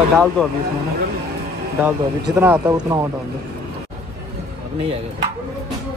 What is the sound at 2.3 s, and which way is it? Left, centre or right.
Speech, centre.